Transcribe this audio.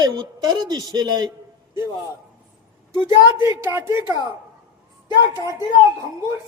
उत्तर दिशेला आहे. देवा, तुझ्या ती काठी का, त्या काठीला घंगूर.